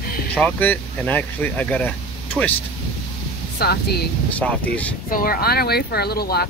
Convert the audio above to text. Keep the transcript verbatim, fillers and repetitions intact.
Chocolate, and actually I got a twist. Softie. Softies. So we're on our way for a little walk.